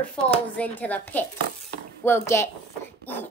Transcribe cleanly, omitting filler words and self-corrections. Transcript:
Falls into the pit will get eaten.